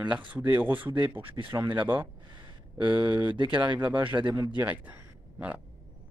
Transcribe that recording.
La ressouder, ressouder pour que je puisse l'emmener là-bas. Dès qu'elle arrive là-bas, je la démonte direct. Voilà.